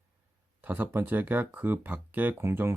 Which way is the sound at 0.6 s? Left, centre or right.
Right.